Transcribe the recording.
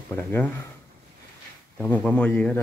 Por acá. Vamos a llegar.